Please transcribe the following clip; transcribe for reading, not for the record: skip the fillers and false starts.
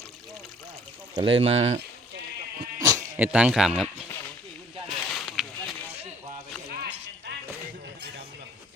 ก็เลยมา เฮ็ดทางข้ามครับ